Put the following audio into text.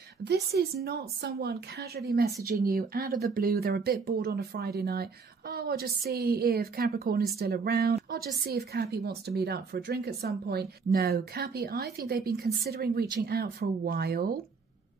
This is not someone casually messaging you out of the blue. They're a bit bored on a Friday night. Oh, I'll just see if Capricorn is still around. I'll just see if Cappy wants to meet up for a drink at some point. No, Cappy, I think they've been considering reaching out for a while.